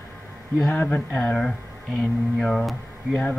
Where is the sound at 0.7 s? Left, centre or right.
Left.